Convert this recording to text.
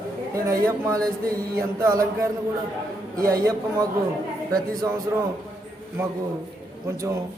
నేను అయ్యప్ప మాలేస్తే ఈ ఎంత అలంకరణ కూడా ఈ అయ్యప్ప మాకు ప్రతి సంవత్సరం మాకు కొంచెం.